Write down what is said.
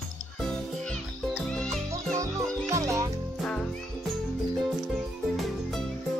ആ.